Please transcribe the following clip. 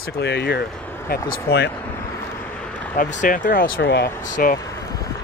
Basically a year at this point. I've been staying at their house for a while, so.